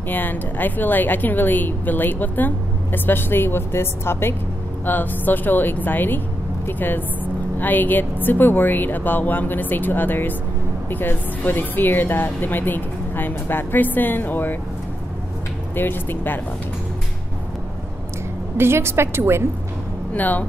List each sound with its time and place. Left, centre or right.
0.1 s a woman's voice: left
4.8 s a woman's voice: left
7.5 s a woman's voice: left
15.7 s a woman's voice: left
18.6 s a woman's voice: right
20.2 s speech: left